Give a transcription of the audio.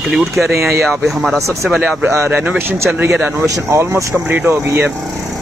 Include कर रहे हैं। ये आप हमारा सबसे पहले आप रेनोवेशन चल रही है, renovation almost complete हो गई है।